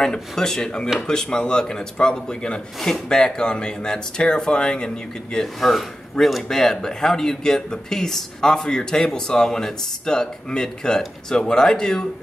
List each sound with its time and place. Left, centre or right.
0.0 s speech: centre